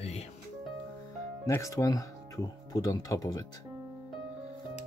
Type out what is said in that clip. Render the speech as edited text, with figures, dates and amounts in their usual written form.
A next one to put on top of it.